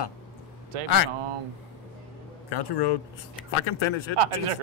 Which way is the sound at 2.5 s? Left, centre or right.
Left.